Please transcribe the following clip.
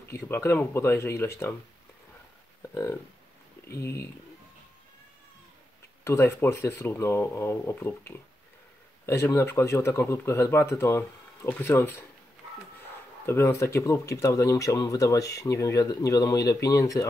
Chyba kremów bodajże ileś tam. I tutaj w Polsce jest trudno o próbki. A jeżeli bym na przykład wziął taką próbkę herbaty, to opisując, to biorąc takie próbki, prawda, nie musiałbym wydawać, nie wiem, nie wiadomo ile pieniędzy,